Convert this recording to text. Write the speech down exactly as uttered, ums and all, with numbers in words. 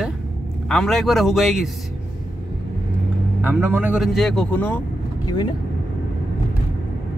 আমরা একবারে হুগাই গেছি। আমরা মনে করেন যে কখনো কি হয় না।